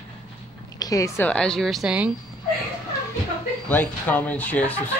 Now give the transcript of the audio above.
Okay, so as you were saying? Like, comment, share, subscribe.